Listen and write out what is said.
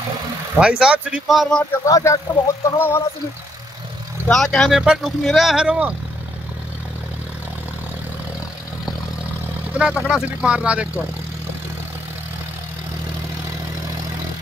भाई साहब स्लिप मार मार चल रहा है ट्रैक्टर, बहुत तगड़ा वाला स्लिप, क्या कहने पर रुक नहीं रहा है वो, इतना तगड़ा स्लिप मार रहा है देखो।